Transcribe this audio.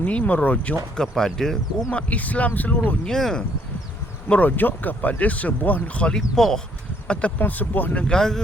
Ini merujuk kepada umat Islam seluruhnya. Merujuk kepada sebuah khalifah ataupun sebuah negara.